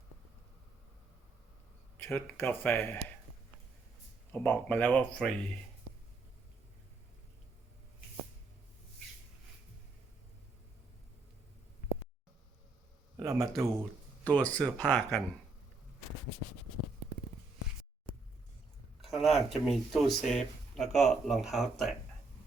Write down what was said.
ชุดกาแฟ เขาบอกมาแล้วว่าฟรี เรามาดูตู้เสื้อผ้ากัน ข้างล่างจะมีตู้เซฟ แล้วก็รองเท้าแตะ